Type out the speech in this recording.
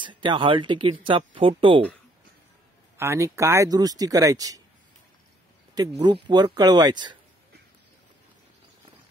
त्या hall तिकीटचा photo आणि काय दुरुस्ती करायची ते ग्रुपवर कळवायचं.